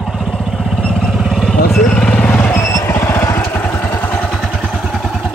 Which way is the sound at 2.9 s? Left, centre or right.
Left.